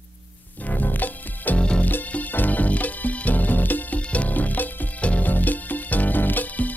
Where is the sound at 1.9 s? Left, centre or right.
Left.